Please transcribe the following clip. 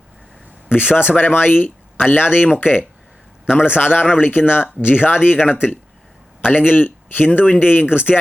വിശ്വാസപരമായി അല്ലാതെയുമൊക്കെ നമ്മൾ സാധാരണ വിളിക്കുന്ന ജിഹാദി ഗണത്തിൽ അല്ലെങ്കിൽ ഹിന്ദുവിൻ്റെയും.